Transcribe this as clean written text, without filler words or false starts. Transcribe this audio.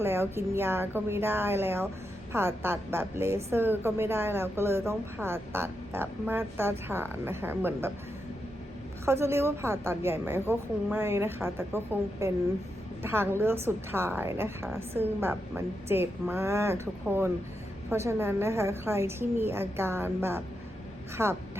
แล้วกินยาก็ไม่ได้แล้ว ผ่าตัดแบบเลเซอร์ก็ไม่ได้แล้วก็เลยต้องผ่าตัดแบบมาตรฐานนะคะ เหมือนแบบ เขาจะเรียกว่าผ่าตัดใหญ่ไหมก็คงไม่นะคะ แต่ก็คงเป็นทางเลือกสุดท้ายนะคะ ซึ่งแบบมันเจ็บมากทุกคน เพราะฉะนั้นนะคะ ใครที่มีอาการแบบ ขับ